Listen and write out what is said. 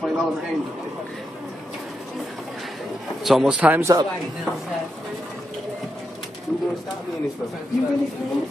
It's almost time's up. Who's gonna stop me in this? You really?